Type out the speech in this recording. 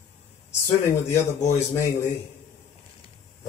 Swimming with the other boys mainly.